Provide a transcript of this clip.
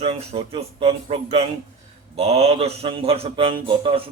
শোচস্তং প্রজ্ঞাং বাদশং ভাসতাং গতাসু।